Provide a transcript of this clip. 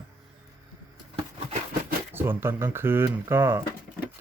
ส่วนตอนกลางคืนก็